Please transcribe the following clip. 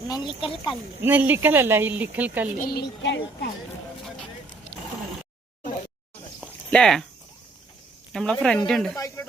നെല്ലിക്കലല്ല, ഇല്ലിക്കൽ കല്ല് അല്ലേ? നമ്മളെ ഫ്രണ്ട് ഉണ്ട്.